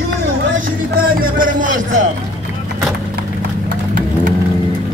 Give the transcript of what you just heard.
Ваші вітання переможцям!